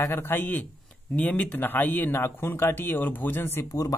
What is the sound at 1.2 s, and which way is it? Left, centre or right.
Speech, left.